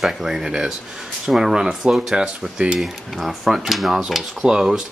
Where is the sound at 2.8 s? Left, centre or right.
Centre.